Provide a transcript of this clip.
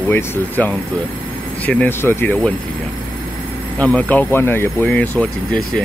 维持这样子先天设计的问题啊。那么高官呢也不愿意说警戒线。